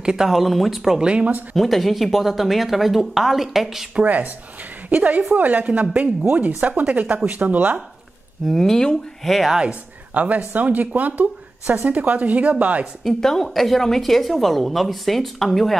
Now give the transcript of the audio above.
Que tá rolando muitos problemas, muita gente importa também através do AliExpress. E daí fui olhar aqui na Banggood, sabe quanto é que ele tá custando lá? R$1.000. A versão de quanto? 64 GB. Então, geralmente esse é o valor, 900 a R$1.000.